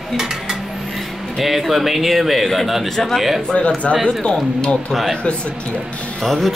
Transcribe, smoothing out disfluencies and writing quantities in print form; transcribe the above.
これメニュー名が何でしたっけ？これが座布団のトリュフすき焼き。座布